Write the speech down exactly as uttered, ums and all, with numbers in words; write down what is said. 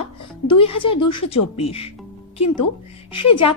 দুই হাজার দুশো চব্বিশ। কিন্তু সে।